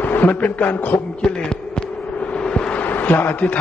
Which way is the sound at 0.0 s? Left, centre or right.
Left.